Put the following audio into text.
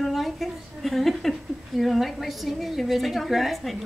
Don't like it? Huh? You don't like my singing? You ready to cry?